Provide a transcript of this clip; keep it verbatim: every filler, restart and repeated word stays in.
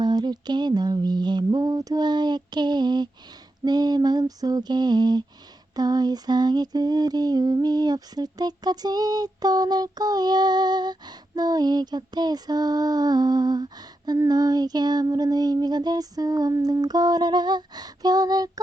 버릴게. 널 위해 모두 하얗게 내 마음속에 더 이상의 그리움이 없을 때까지 떠날 거야. 너의 곁에서 난 너에게 아무런 의미가 될 수 없는 걸 알아. 변할.